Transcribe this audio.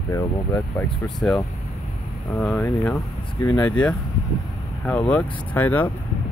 Available, that bike's for sale. Anyhow, let's give you an idea how it looks tied up.